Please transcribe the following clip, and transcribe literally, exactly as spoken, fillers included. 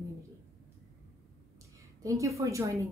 Community. Thank you for joining.